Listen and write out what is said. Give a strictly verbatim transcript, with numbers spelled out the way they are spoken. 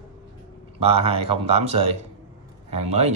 ba hai không tám C, hàng mới.